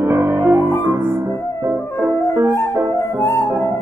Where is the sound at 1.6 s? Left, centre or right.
Right.